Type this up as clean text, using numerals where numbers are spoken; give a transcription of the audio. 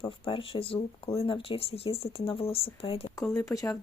Перший зуб, коли навчився їздити на велосипеді, коли почав.